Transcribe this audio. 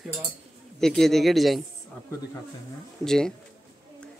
एक ये देखिए डिजाइन आपको दिखाते हैं जी।